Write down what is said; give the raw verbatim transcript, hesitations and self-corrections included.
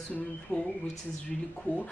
Swimming pool, which is really cool.